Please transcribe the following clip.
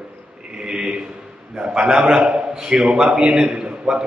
La palabra Jehová viene de los cuatro